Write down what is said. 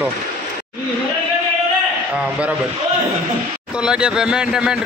हाँ, बराबर। तो लाडिया पेमेंट।